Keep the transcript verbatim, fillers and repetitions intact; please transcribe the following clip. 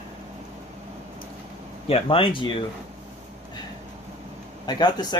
Yeah, mind you, I got this